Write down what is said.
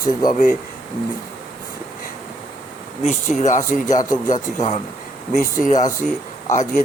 বিশেষভাবে বৃশ্চিক রাশির জাতক জাতিকা হন। বৃশ্চিক রাশি আজকে।